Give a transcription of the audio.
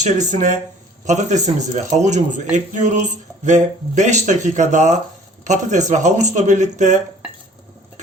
İçerisine patatesimizi ve havucumuzu ekliyoruz ve 5 dakika daha patates ve havuçla birlikte.